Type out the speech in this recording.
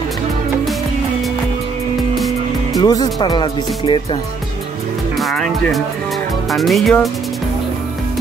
Luces para las bicicletas. Manches. Anillos.